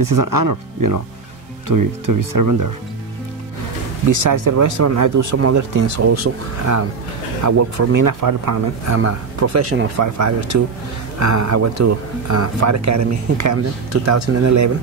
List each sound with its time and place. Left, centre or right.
0.0 s speech: right
4.1 s speech: right
8.9 s speech: right